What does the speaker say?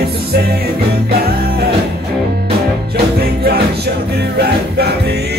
Saying goodbye. Sure think right, sure do right by me.